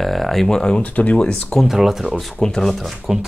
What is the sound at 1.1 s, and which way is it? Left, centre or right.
Speech, centre.